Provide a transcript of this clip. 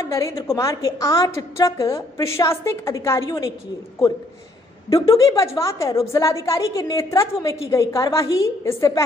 नरेंद्र कुमार के 8 ट्रक प्रशासनिक अधिकारियों ने किए कुर्क। डुगडुगी बजवाकर उपजिलाधिकारी के नेतृत्व में की गई कार्रवाई। इससे